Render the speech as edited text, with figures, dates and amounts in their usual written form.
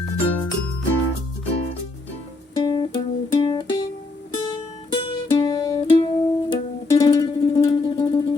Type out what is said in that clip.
(no speech)